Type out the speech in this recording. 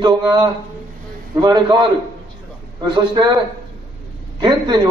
党が生まれ変わる、そして原点に。